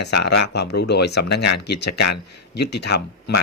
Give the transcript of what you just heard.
สาระความรู้โดยสำนักงานกิจการยุติธรรมม